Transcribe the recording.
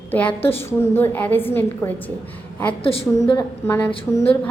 তো এত সুন্দর অ্যারেঞ্জমেন্ট করেছে, এত সুন্দর মানে সুন্দরভাবে।